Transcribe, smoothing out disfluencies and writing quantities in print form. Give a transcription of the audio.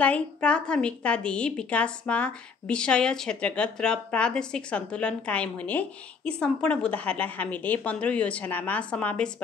प्राथमिकता दिई विकासमा विषय क्षेत्रगत र प्रादेशिक सन्तुलन कायम हुने, यी सम्पूर्ण बुँदाहरूलाई हामीले 15औं योजनामा समावेश।